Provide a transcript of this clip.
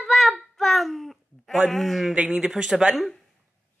Button. They need to push the button?